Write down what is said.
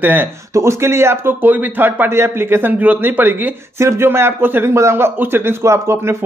हैं। तो उसके लिए आपको कोई भी third party application की जरूरत नहीं पड़ेगी। सिर्फ जो मैं आपको सेटिंग्स बताऊंगा उस सेटिंग्स को आपको अपने।